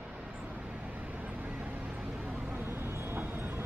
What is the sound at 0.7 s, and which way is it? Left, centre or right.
Vehicle, right.